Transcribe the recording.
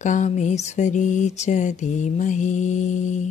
कामेश्वरी च धीमहि।